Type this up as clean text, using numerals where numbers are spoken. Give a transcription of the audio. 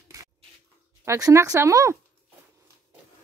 Pag snack sa mo.